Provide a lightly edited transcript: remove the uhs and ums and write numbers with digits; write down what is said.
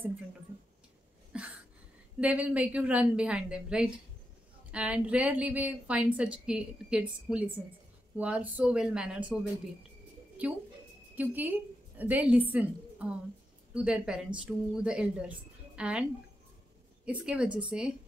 In front of you. They will make you run behind them, right? And rarely we find such kids who listens, who are so well mannered, so well behaved. क्यों? क्योंकि they listen to their parents, to the elders, and इसके वजह से।